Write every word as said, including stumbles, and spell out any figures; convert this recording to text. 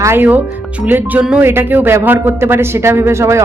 তাই ও চুলের জন্য এটাকেও ব্যবহার করতে পারে সেটা ভেবে সবাই।